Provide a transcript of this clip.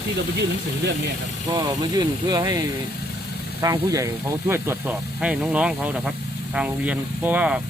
ที่เราไปยื่นหนังสือเรื่องเนี้ครับ ก็มายื่นเพื่อให้ ทางผู้ใหญ่เขาช่วยตรวจสอบให้น้องๆเขานะครับ ทางโรงเรียนเพราะว่า